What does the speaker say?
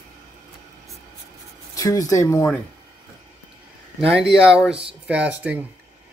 Tuesday morning, 90 hours fasting.